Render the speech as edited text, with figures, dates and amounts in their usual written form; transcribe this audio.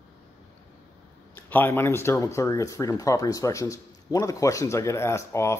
Hi, my name is Daryl McCleary with Freedom Property Inspections. One of the questions I get asked often